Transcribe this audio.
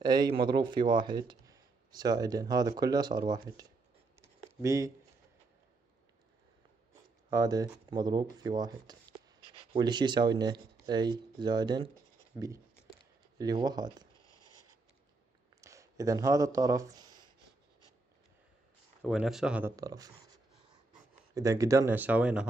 A مضروب في واحد زائدا هذا كله صار واحد، B هذا مضروب في واحد، واللي شي يساوي لنا A زائدا B اللي هو هذا. إذا هذا الطرف هو نفسه هذا الطرف. إذا قدرنا ساوينا.